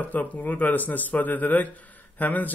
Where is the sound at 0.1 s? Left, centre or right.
Left.